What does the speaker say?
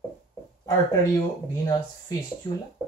Arteriovenous fistula.